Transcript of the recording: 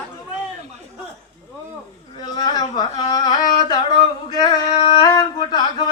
વેલા દાડો ઉગે ગોટા.